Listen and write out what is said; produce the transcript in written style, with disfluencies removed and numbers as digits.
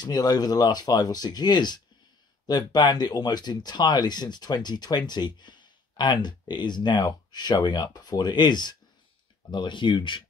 Over the last 5 or 6 years. They've banned it almost entirely since 2020, and it is now showing up for what it is. Another huge